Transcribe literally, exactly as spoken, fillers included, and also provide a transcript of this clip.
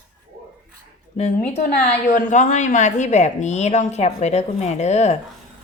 หนึ่งมิถุนายนก็ให้มาที่แบบนี้ลองแคปไว้เด้อคุณแม่เด้อ